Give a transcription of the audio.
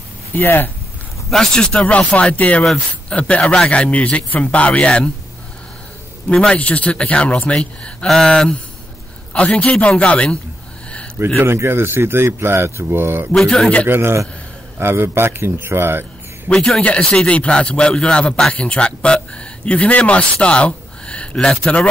Yeah, that's just a rough idea of a bit of reggae music from Barry M. My mate's just took the camera off me. I can keep on going. We couldn't get the CD player to work. We were going to have a backing track. We couldn't get the CD player to work. We were going to have a backing track, but you can hear my style. Left to the